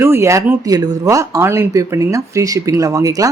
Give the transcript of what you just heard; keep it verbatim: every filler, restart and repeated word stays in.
வெறும் இரநூத்தி எழுபது ரூபா. ஆன்லைன் பே பண்ணிங்கன்னா ஃப்ரீ ஷிப்பிங்கில் வாங்கிக்கலாம்.